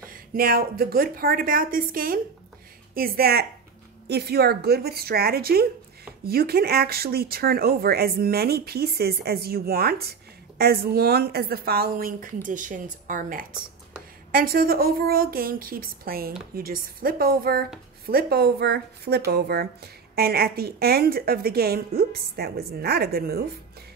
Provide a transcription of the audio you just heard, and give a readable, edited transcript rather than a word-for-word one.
Now, the good part about this game is that if you are good with strategy, you can actually turn over as many pieces as you want, as long as the following conditions are met. And so the overall game keeps playing. You just flip over, flip over, flip over. And at the end of the game, oops, that was not a good move.